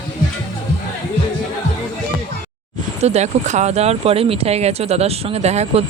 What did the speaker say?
তো দেখো খাওয়া দাওয়ার পরে মিঠাই গেছে দাদার সঙ্গে দেখা করতে।